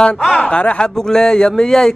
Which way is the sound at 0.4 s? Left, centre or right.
Left.